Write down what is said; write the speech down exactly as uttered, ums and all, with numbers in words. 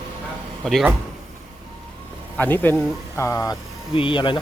สวัสดีครับ อันนี้เป็นอ่า V อะไรนะ